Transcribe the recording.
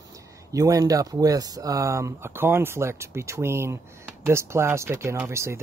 You end up with a conflict between this plastic and obviously